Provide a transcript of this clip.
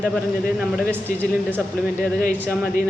പറഞ്ഞത്, നമ്മുടെ വെസ്റ്റീജിലുണ്ട് സപ്ലിമെൻറ്റ്, അത് കഴിച്ചാൽ മതി.